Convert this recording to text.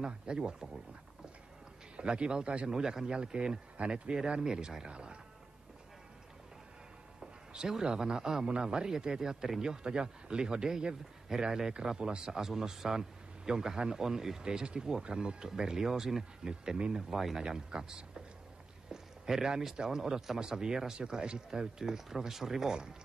Ja juoppohulluna. Väkivaltaisen nujakan jälkeen hänet viedään mielisairaalaan. Seuraavana aamuna Varieté-teatterin johtaja Lihodejev heräilee krapulassa asunnossaan, jonka hän on yhteisesti vuokrannut Berliozin nyttemmin vainajan kanssa. Heräämistä on odottamassa vieras, joka esittäytyy professori Volandina.